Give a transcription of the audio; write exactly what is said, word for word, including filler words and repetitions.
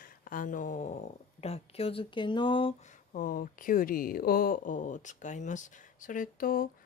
あのらっきょう漬けのきゅうりを使います。それと。